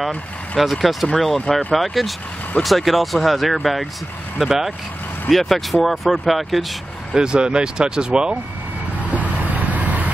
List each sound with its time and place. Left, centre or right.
0.6 s speech: centre
7.2 s speech: centre
9.1 s vehicle: right